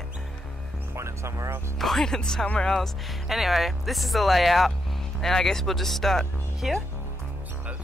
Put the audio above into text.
Point it somewhere else. Point it somewhere else. Anyway, this is the layout, and I guess we'll just start here.